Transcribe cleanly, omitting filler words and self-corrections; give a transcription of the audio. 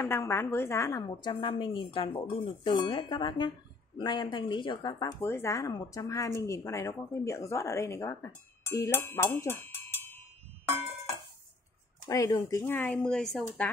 Em đang bán với giá là 150.000, toàn bộ đun được từ hết các bác nhé. Hôm nay em thanh lý cho các bác với giá là 120.000. Con này nó có cái miệng rót ở đây này các bác này. Inox bóng chưa? Con này đường kính 20, sâu 8.